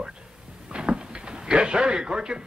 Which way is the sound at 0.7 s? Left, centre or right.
Right.